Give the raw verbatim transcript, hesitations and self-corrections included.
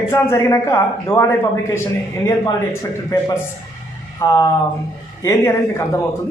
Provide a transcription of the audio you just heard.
Exam జరిగినాక do or die publication Indian polity expected papers ఏంది అనేది మీకు అర్థమవుతుంది.